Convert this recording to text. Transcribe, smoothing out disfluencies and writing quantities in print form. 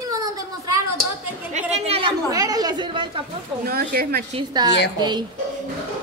Nos demostrar los dotes que él quiere Es que ni a las mujeres les sirve tampoco. No, es que es machista. Viejo. Gay.